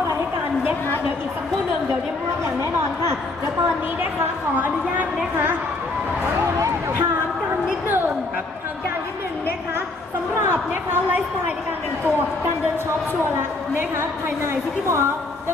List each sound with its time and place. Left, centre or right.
4.6 s a woman's voice: right
10.5 s a woman's voice: right
13.7 s a woman's voice: right